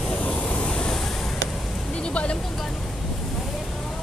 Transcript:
Hindi nyo ba alam kung gaano?